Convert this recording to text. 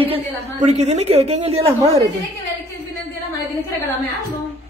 Porque tiene que ver que en el Día de las Madres. Tiene que ver que viene el Día de las Madres, tienes que regalarme algo.